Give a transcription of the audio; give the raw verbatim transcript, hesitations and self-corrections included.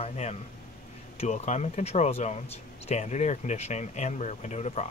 In. Dual climate control zones, standard air conditioning, and rear window defrost.